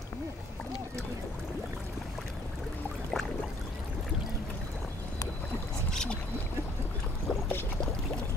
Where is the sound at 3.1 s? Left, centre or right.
Centre.